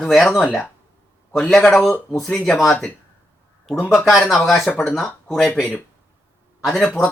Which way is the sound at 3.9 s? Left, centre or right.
Centre.